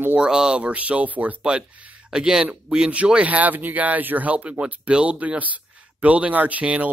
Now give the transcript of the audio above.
More of or so forth. But again, we enjoy having you guys. You're helping what's building us, building our channel,